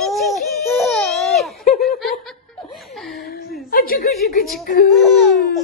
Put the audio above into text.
Chiku, chiku, chiku.